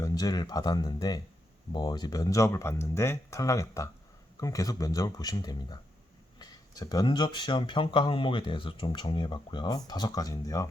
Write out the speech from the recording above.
면제를 받았는데 뭐 이제 면접을 봤는데 탈락했다. 그럼 계속 면접을 보시면 됩니다. 자, 면접 시험 평가 항목에 대해서 좀 정리해 봤고요. 5가지인데요.